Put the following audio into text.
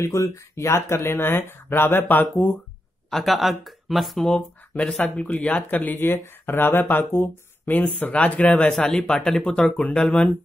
बिल्कुल याद कर लेना है। रावे पाकू अका अक मसमोव, मेरे साथ बिल्कुल याद कर लीजिए। रावे पाकू मीन्स राजगृह, वैशाली, पाटलिपुत्र और कुंडलवन।